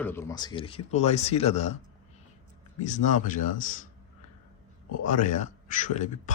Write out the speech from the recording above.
Böyle durması gerekir. Dolayısıyla da biz ne yapacağız? O araya şöyle bir